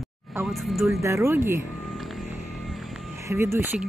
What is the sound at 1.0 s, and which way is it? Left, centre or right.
Speech, centre.